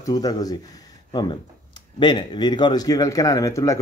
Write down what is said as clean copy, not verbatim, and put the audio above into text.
Battuta così. Vabbè. Bene, vi ricordo di iscrivervi al canale, mettere un like.